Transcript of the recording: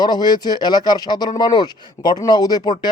জড়ো হয়েছে এলাকার সাধারণ মানুষ। ঘটনা উদয়পুর।